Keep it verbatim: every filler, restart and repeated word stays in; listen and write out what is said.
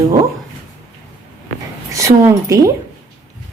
ಶುಂಠಿ.